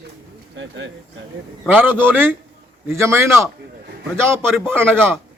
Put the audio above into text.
ప్రారదోలి నిజమైన ప్రజా పరిపాలనగా.